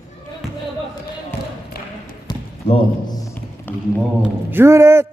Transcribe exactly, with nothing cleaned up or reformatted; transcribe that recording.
Flores. Shoot it!